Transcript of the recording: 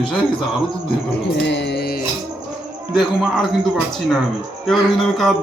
হয়ে গেছে, আরো দুধ বের করো। হ্যাঁ। দেখো মা, আর কিন্তু পারছি না আমি, এবার কিন্তু আমি কাঁদবো।